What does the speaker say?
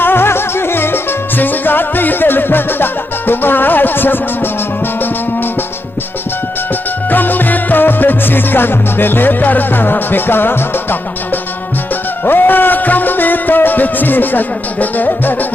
شنگا تئی دل بندا کما چم۔ کمی تو بچکند دل درداں بکاں کم۔ او کمی تو بچکند دل درداں۔